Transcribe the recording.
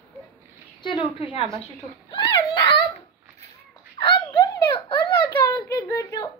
चलो उठो, शाबाश, उठो। आप गंदे अल्लाह ताला के।